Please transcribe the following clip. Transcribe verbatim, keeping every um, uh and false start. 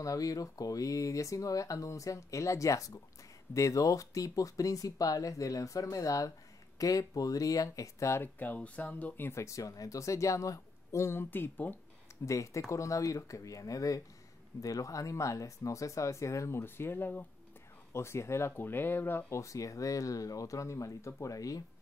Coronavirus COVID diecinueve anuncian el hallazgo de dos tipos principales de la enfermedad que podrían estar causando infecciones. Entonces ya no es un tipo de este coronavirus que viene de, de los animales, no se sabe si es del murciélago o si es de la culebra o si es del otro animalito por ahí.